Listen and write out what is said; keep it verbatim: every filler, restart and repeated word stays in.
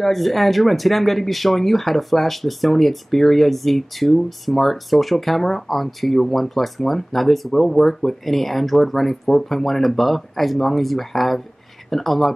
Guys, it's Andrew, and today I'm going to be showing you how to flash the Sony Xperia Z two Smart Social Camera onto your OnePlus One. Now this will work with any Android running four point one and above, as long as you have an unlocked